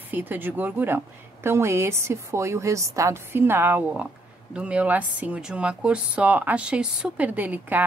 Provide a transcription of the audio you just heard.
Fita de gorgurão. Então, esse foi o resultado final, ó, do meu lacinho de uma cor só. Achei super delicado.